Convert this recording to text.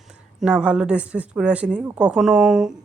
না, ভালো dress fresh পরে আসেনি কখনো।